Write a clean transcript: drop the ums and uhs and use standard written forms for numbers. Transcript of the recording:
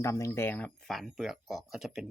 ดำแดงๆนะครับ ฝานเปลือกออกก็จะเป็น